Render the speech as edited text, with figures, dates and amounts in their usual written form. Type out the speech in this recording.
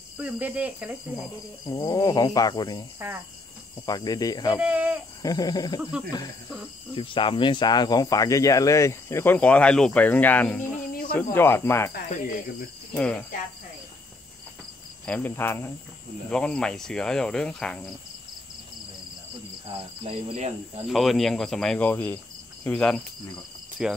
ปลื้มเด้ๆ ก็เลยซื้อให้เด้ๆ โอ้ ของฝากวันนี้ ค่ะ ของฝากเด้ๆ ครับ เด้ๆ 13 เมษาของฝากเยอะแยะเลย มีคนขอถ่ายรูปไปเหมือนกัน มีคน สุดยอดมาก พระเอกกันเลย เออ จัดให้ แถมเป็นทานนะ ร้อนใหม่เสือเขาเจ้าเรื่องขาง พอดีค่ะ ไล่มาเลี้ยง เขาเอิ้นอิหยังก่อนสมัยก่อนพี่ พี่ซัน นี่ก็ เสือ